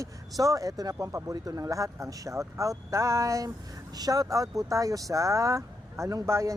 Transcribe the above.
So, eto na po ang paborito ng lahat, ang shout out time. Shout out po tayo sa anong bayan?